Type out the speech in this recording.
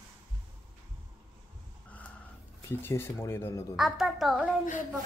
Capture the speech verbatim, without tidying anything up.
비티에스 머리 해달라더니. 아빠도 오렌지 먹.